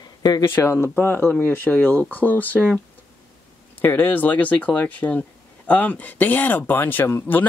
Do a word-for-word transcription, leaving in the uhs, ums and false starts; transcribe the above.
Here I can show on the bottom. Let me show you a little closer. Here it is, Legacy Collection. Um, they had a bunch of, well,